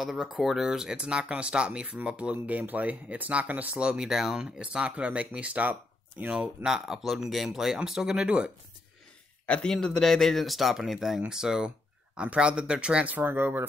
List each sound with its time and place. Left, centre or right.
0.0 s speech: centre
0.9 s speech: right
2.3 s speech: right; by 4.1 s centre
4.1 s speech: centre
4.4 s speech: centre
6.6 s speech: centre
9.7 s speech: centre; by 13.1 s right
13.1 s speech: right
13.4 s speech: right